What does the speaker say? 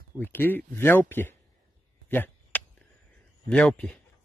Wiki, viens au pied. Viens. Viens au pied.